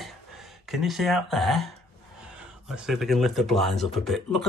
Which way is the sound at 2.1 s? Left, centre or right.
Centre.